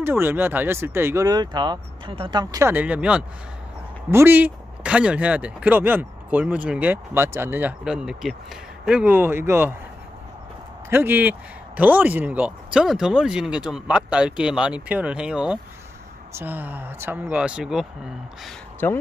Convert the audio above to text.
적으로 열매가 달렸을 때 이거를 다 탕탕탕 캐어내려면 물이 간열해야 돼. 그러면 골무 주는 게 맞지 않느냐 이런 느낌. 그리고 이거 흙이 덩어리지는 거, 저는 덩어리지는 게 좀 맞다 이렇게 많이 표현을 해요. 자, 참고하시고.